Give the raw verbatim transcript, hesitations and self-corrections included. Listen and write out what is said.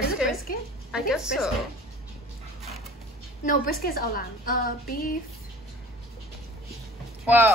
Is it brisket? I, I guess so. No, brisket is lamb. Uh, beef. Wow.